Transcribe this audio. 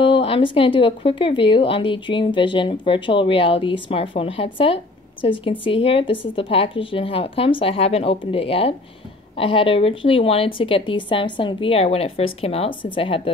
I'm just going to do a quick review on the DreamVision virtual reality smartphone headset. So as you can see here, this is the package and how it comes. I haven't opened it yet. I had originally wanted to get the Samsung VR when it first came out since I had the